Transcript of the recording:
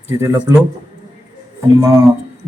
तिथे लपलो आणि मग.